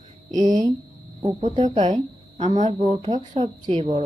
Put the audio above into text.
এই উপত্যকায় আমার বৈঠক সবচেয়ে বড়।